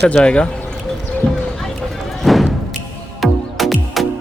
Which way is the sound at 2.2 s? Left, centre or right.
Centre.